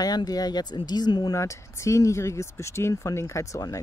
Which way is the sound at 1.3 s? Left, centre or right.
Left.